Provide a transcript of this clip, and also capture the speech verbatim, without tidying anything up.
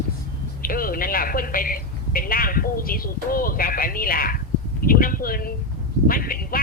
เออ นั่นล่ะเพิ่นไปเป็นร่างปู่ศรีสุโธกับอันนี้ล่ะ อยู่น้ำเพิ่นมันเป็น